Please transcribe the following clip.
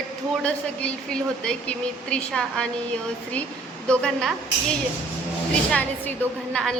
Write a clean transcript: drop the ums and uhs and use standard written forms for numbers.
थोडंसं guilt feel होतं आहे की मी त्रिशा आणि श्री दोघांना, ये ये, त्रिशा आणि श्री दोघांना आणलं.